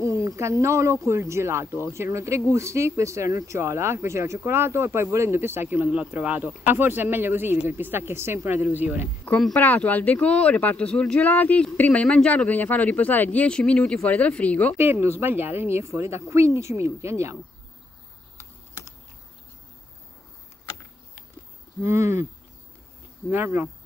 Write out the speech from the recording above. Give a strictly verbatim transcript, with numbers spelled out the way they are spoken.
Un cannolo col gelato, c'erano tre gusti, questo era nocciola, poi c'era cioccolato e poi volendo pistacchio, ma non l'ho trovato. Ma forse è meglio così, perché il pistacchio è sempre una delusione. Comprato al Decò, reparto surgelati. Prima di mangiarlo bisogna farlo riposare dieci minuti fuori dal frigo, per non sbagliare il mio è fuori da quindici minuti. Andiamo. Mmm, merda.